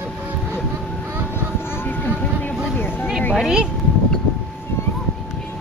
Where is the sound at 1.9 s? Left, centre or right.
Left.